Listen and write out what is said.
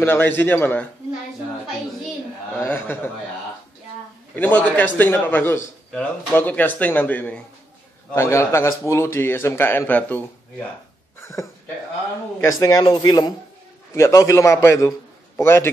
Minal izinnya mana? Minal izin, Pak izin. Ya, sama-sama ya. Ya. Ini mau ikut casting nih Pak Bagus. Dalam? Mau ikut casting nanti ini. Tanggal 10 di SMKN Batu. Iya. Kayak anu. Casting anu film. Nggak tahu film apa itu. Pokoknya di